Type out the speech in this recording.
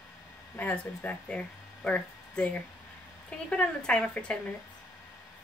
My husband's back there. Or there. Can you put on the timer for 10 minutes?